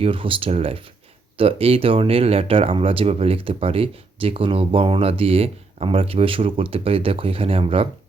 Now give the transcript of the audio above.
Your hostel life. তো এই ধরনের লেটার আমরা যেভাবে লিখতে পারি, যে কোনো বর্ণনা দিয়ে আমরা কীভাবে শুরু করতে পারি, দেখো এখানে আমরা।